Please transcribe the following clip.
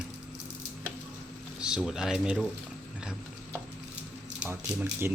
สูตรอะไรไม่รู้นะครับ เอาที่มันกิน